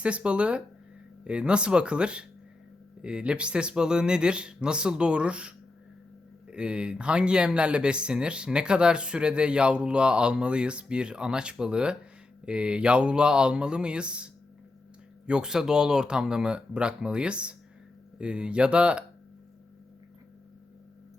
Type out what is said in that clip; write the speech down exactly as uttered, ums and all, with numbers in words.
Lepistes balığı e, nasıl bakılır? E, Lepistes balığı nedir? Nasıl doğurur? E, hangi yemlerle beslenir? Ne kadar sürede yavruluğa almalıyız bir anaç balığı? E, yavruluğa almalı mıyız? Yoksa doğal ortamda mı bırakmalıyız? E, ya da